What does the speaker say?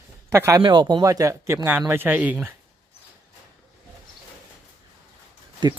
ถ้าขายไม่ออกผมว่าจะเก็บงานไว้ใช้เองนะ ติด